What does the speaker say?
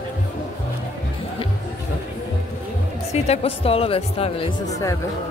Svi tako stolove stavili za sebe.